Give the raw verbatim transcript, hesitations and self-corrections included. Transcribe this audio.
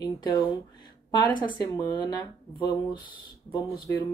Então, para essa semana, vamos, vamos ver o